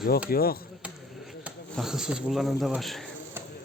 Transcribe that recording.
Yok yok. Akılsız kullanan da var.